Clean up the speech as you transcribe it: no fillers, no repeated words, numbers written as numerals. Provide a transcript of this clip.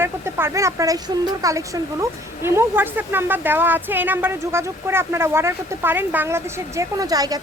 করতে পারবেন আপনারা এই সুন্দর কালেকশনগুলো। Imo WhatsApp number দেওয়া আছে, এই নাম্বারে যোগাযোগ করে আপনারা অর্ডার করতে পারেন বাংলাদেশের যে কোনো জায়গা।